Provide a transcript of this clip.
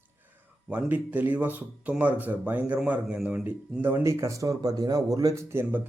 வண்டி தெளிவாக சுத்தமாக இருக்குது சார். பயங்கரமாக இருக்குங்க இந்த வண்டி. இந்த வண்டி கஸ்டமர் பார்த்தீங்கன்னா 1,80.